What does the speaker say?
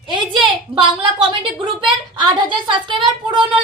এই যে বাংলা কমেডি গ্রুপের 8000 সাবস্ক্রাইবার পূরণ।